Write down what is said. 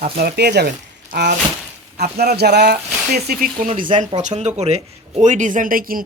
আপনারা পেয়ে যাবেন। আর আপনারা যারা স্পেসিফিক কোনো ডিজাইন পছন্দ করে ওই ডিজাইনটাই।